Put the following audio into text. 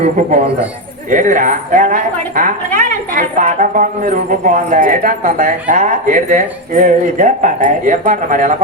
రూపు బాగుందా? ఏంటిదిరా? ఎలా? ఆ? మీ పాట బాగుంది, మీ రూపు బాగుందా? ఏంటంటుంది? ఆ? ఏంటిది? ఇదే పాట. ఏం పాట మరి ఎలా?